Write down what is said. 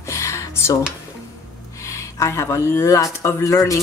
So I have a lot of learning.